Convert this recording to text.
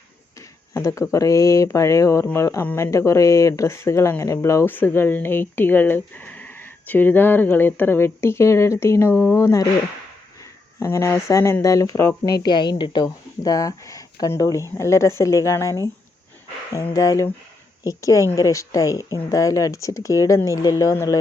അതൊക്കെ കുറേ പഴയ ഓർമ്മകൾ. അമ്മേന്റെ കുറേ ഡ്രസ്സുകൾ, അങ്ങനെ ബ്ലൗസുകൾ, നൈറ്റികൾ, ചുരിദാറുകൾ എത്ര വെട്ടിക്കേടെടുത്തീനോന്നറിയോ. അങ്ങനെ അവസാനം എന്തായാലും ഫ്രോക്ക് നൈറ്റി ആയിട്ടുണ്ട് കേട്ടോ. ഇതാ കണ്ടോളി, നല്ല രസമല്ലേ കാണാൻ. എന്തായാലും എനിക്ക് ഭയങ്കര ഇഷ്ടമായി. എന്തായാലും അടിച്ചിട്ട് കേടൊന്നില്ലല്ലോ എന്നുള്ള.